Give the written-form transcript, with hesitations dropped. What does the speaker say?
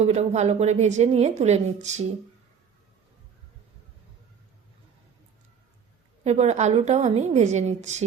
কপিটাকে ভালো করে ভেজে নিয়ে তুলে নিচ্ছি। এরপর আলুটাও আমি ভেজে নিচ্ছি।